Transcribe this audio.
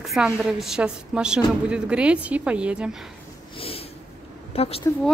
Александрович сейчас машину будет греть и поедем. Так что вот.